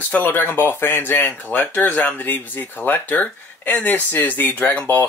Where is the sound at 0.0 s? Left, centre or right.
Left.